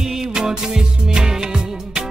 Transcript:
Won't miss me.